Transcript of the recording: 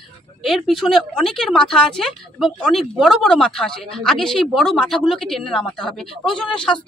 এর পিছনে অনেকের মাথা আছে এবং অনেক বড় বড় মাথা আছে। আগে সেই বড় মাথাগুলোকে টেনে নামাতে হবে। প্রয়োজনে স্বাস্থ্য।